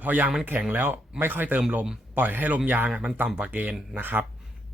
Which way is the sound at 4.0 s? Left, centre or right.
Right.